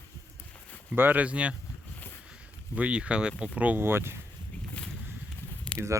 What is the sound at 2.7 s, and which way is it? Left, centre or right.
Speech, right.